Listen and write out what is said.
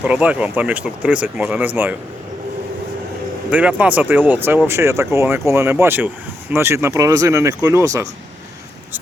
Продать вам, там їх штук 30, може, не знаю. 19-й лот, це взагалі я такого ніколи не бачив. Значить, на прорезинених колесах.